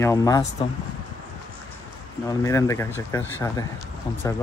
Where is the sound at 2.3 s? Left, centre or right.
Centre.